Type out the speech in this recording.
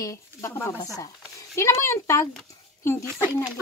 Baka mabasa. Tingnan mo yung tag. Hindi pa inalis.